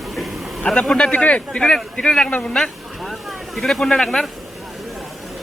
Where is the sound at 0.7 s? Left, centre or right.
Centre.